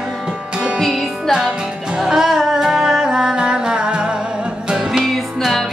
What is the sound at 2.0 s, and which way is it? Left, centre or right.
Music, centre.